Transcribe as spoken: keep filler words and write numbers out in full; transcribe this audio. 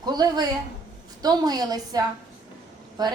Коли ви втомилися,